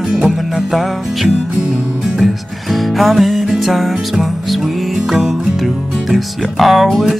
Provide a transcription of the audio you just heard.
Woman, I thought you knew this. How many times must we go through this? You're always